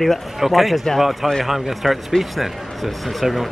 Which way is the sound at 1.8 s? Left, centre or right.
Centre.